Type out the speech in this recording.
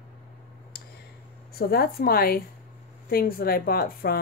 So that's my things that I bought from